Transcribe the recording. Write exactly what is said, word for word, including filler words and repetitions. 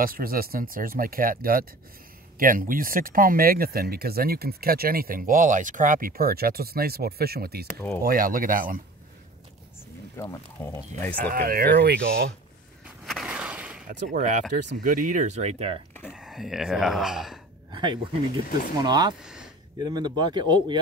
Best resistance. There's my cat gut. Again, we use six pound Magnathin because then you can catch anything. Walleyes, crappie, perch. That's what's nice about fishing with these. Oh, oh yeah, look at that one. See him coming. Oh, nice looking. Ah, there we go. That's what we're after. Some good eaters right there. Yeah. So, uh, all right, we're gonna get this one off. Get him in the bucket. Oh, we